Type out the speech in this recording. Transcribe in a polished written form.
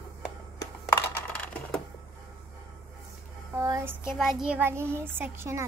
और इसके बाद ये वाली ही सेक्शन।